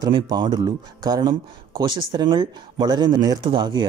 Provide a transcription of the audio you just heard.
മാത്രമേ പാടുള്ളൂ. കാരണം കോശസ്തരങ്ങൾ വളരെ നേർത്തതാകയാൽ.